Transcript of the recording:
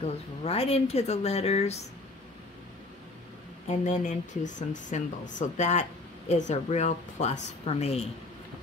Goes right into the letters and then into some symbols. So that is a real plus for me.